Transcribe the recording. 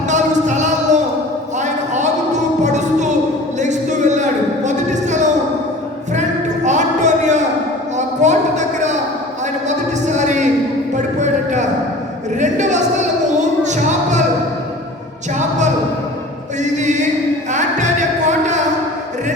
14 స్థలాల్లో ఆయన ఆగుతూ పడుస్తూ లెగుస్తూ వెళ్ళాడు. మొదటి స్థలం ఫ్రంట్ ఆంటోనియా ఆ కోట దగ్గర ఆయన మొదటిసారి పడిపోయాడట. రెండవ స్థలము చాపల్. ఇది ఆంటోనియా కోట.